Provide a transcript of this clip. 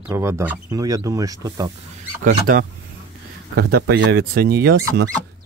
Провода. Ну, я думаю, что так. Когда появится, неясно.